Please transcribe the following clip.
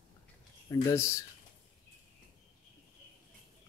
And does.